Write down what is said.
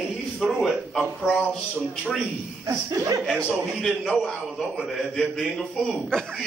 He threw it across some trees. And so he didn't know I was over there just being a fool.